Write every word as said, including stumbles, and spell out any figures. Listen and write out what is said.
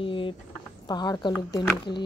ये पहाड़ का लुक देने के लिए।